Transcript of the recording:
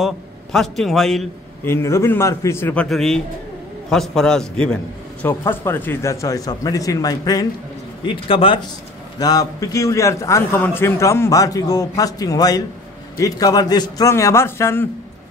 Fasting while in Robin Murphy's repertory, phosphorus given. So phosphorus is the choice of medicine, my friend. It covers the peculiar uncommon symptom, vertigo, fasting while. It covers the strong aversion.